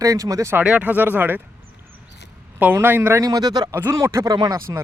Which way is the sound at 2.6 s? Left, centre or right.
Right.